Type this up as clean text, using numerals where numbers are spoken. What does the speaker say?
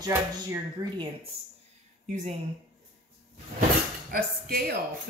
Judge your ingredients using a scale.